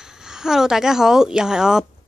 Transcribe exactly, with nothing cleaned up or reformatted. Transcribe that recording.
Hello，大家好，又係我。